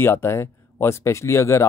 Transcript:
आता है। और स्पेशली अगर